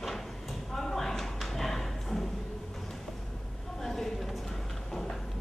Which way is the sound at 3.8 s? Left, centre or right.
Centre.